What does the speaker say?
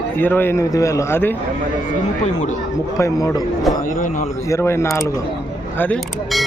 28,000. అది? 33. 33. 24. 24. అది?